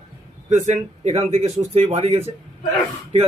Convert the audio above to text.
Patient এখান থেকে সুস্থ হয়ে বাড়ি গেছে। ঠিক আছে।